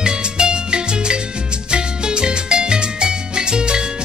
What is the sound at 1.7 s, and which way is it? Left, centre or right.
Salsa music, right.